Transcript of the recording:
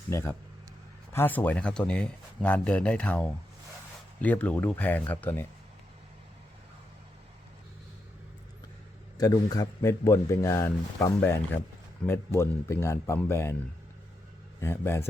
เนี่ยครับ ผ้าสวยนะครับตัวนี้งานเดินได้เทา เรียบหรูดูแพงครับตัวนี้ กระดุมครับเม็ดบนเป็นงานปั๊มแบนครับ เม็ดบนเป็นงานปั๊มแบน นะฮะแบน